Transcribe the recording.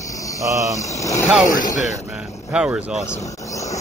The power is there, man. The power is awesome.